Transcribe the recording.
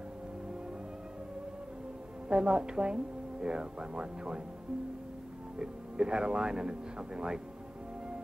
By Mark Twain? Yeah, by Mark Twain. It had a line in it, something like,